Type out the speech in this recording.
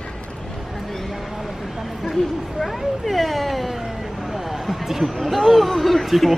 Do you want it? Do you